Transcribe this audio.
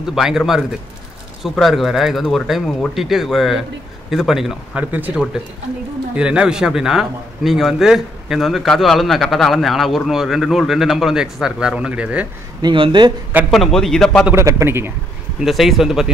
வந்து பயங்கரமாக இருக்குது, சூப்பராக இருக்குது. வேறு இது வந்து ஒரு டைம் ஒட்டிட்டு இது பண்ணிக்கணும், அப்படி பிரிச்சுட்டு ஒட்டு. இதில் என்ன விஷயம் அப்படின்னா, நீங்கள் வந்து இந்த வந்து கதவு அளந்து நான் கரெக்டாக தான் அளந்தேன். ஆனால் ஒரு நூல், ரெண்டு நூல், ரெண்டு நம்பர் வந்து எக்ஸஸாக இருக்குது, வேறு ஒன்றும் கிடையாது. நீங்கள் வந்து கட் பண்ணும்போது இதை பார்த்து கூட கட் பண்ணிக்கிங்க. இந்த சைஸ் வந்து பார்த்தீங்கன்னா.